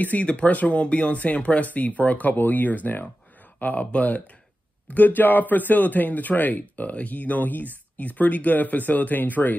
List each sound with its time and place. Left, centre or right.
0.0 s a man's voice: left